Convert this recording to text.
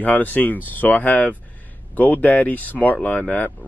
Behind the scenes. So I have GoDaddy Smartline app.